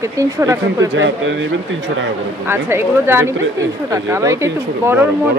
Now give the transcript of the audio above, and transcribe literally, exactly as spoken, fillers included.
তিনশো টাকা করে যা আপনারা নেবেন তিনশো টাকা করে। আচ্ছা, এগুলো যা নেবেন তিনশো টাকা। আবার এটা একটু বড়র মধ্যে।